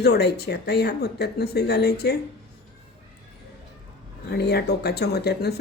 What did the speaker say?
जोडायची. आता ह्या मोत्यातनं सुई घालायची आणि या टोकाच्या मोत्यातनं.